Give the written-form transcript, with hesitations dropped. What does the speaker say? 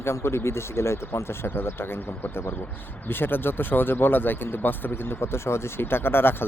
Income করি, বিদেশে গেলে হয়তো 50-60 হাজার টাকা ইনকাম করতে পারবো। বিষয়টা যত সহজে বলা যায়, কিন্তু বাস্তবে কিন্তু কত সহজে সেই টাকাটা রাখা।